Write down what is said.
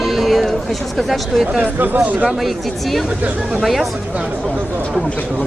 И хочу сказать, что это судьба моих детей и моя судьба.